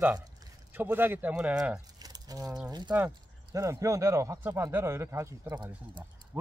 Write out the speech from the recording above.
초보자이기 때문에 일단 저는 배운 대로 학습한 대로 이렇게 할 수 있도록 하겠습니다.